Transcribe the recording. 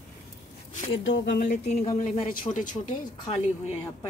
ये 2 गमले 3 गमले मेरे छोटे छोटे खाली हुए हैं।